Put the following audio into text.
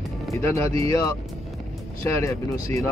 إذا هذه هي شارع بن سينا.